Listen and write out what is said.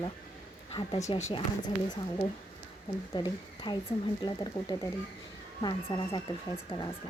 हाताची अशी आग झाली सांगू, पण तरी खायचं म्हटलं तर कुठेतरी माणसाला सॅक्रिफाईस करावंच लागतं.